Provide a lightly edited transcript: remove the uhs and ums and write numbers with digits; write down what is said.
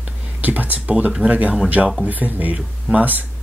Que participou da Primeira Guerra Mundial como enfermeiro, mas